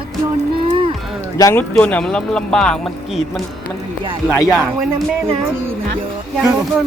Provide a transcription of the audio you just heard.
รถยนต์น่ะ ยางรถยนต์อ่ะมันลำบากมันกรีดมันหลายอย่าง ฟังไว้นะแม่นะ ที่มันเยอะ ยางรถยนต์